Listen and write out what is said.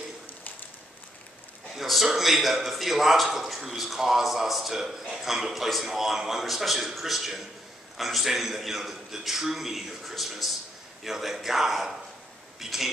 You know, certainly the theological truths cause us to come to a place in awe and wonder, especially as a Christian, understanding that, you know, the true meaning of Christmas, you know, that God became